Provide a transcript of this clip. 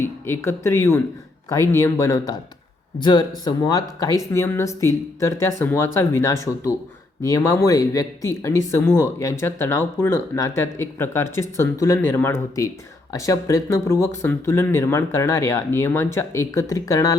एकत्र येऊन काही नियम बनवतात. जर समूहात काहीच नियम नसतील तर त्या समूहाचा विनाश होतो. नियमामुळे व्यक्ती आणि समूह यांच्या तणावपूर्ण नात्यात एक प्रकारचे संतुलन निर्माण होते. अशा प्रयत्नपूर्वक संतुलन निर्माण करणाऱ्या नियमांच्या एकत्रीकरणाला.